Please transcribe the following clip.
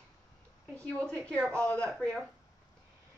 He will take care of all of that for you.